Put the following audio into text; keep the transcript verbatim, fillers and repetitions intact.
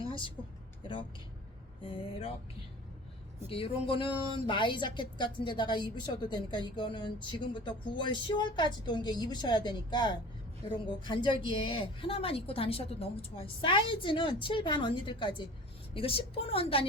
하시고 이렇게, 네, 이렇게 이게 이런 거는 마이 자켓 같은 데다가 입으셔도 되니까 이거는 지금부터 구월, 시월까지도 이게 입으셔야 되니까 이런 거 간절기에 하나만 입고 다니셔도 너무 좋아요. 사이즈는 칠 반 언니들까지. 이거 십 분 원단이.